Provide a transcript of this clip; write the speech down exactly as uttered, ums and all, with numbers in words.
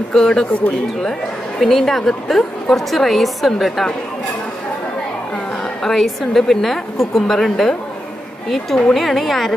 കേർഡൊക്കെ കൂടിയിട്ടുള്ള. പിന്നെ ഇതിന്റെ അകത്ത് കുറച്ച് റൈസ് ഉണ്ട് കേട്ടോ, റൈസ് ഉണ്ട്, പിന്നെ കുക്കുംബർ ഉണ്ട്. ഈ ടൂണയാണ് ഈ അര.